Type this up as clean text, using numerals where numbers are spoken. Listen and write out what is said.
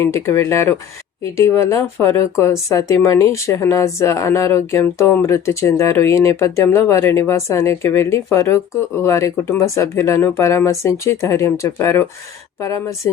ఇంటికి వెళ్లారు. ఇటీవల ఫరూక్ సతీమణి షెహనాజ్ అనారోగ్యంతో మృతి చెందారు. ఈ నేపథ్యంలో వారి నివాసానికి వెళ్లి ఫరూక్ వారి కుటుంబ సభ్యులను పరామర్శించి ధైర్యం చెప్పారు.